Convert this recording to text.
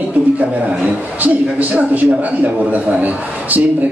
Bicamerale significa che il Senato ce ne avrà di lavoro da fare, sempre.